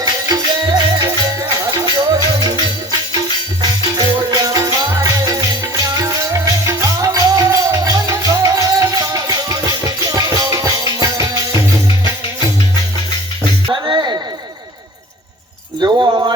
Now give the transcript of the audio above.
જુઓ.